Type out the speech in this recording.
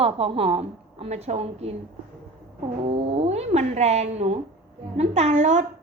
พอหอม เอามาชงกิน โอ้ยมันแรงหนู น้ำตาลลด